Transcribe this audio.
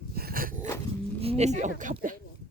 เดี๋ยวสิเอากลับจ้ะ